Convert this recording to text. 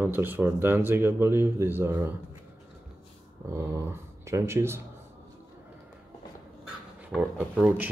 Counters for Danzig, I believe. These are trenches for approaching.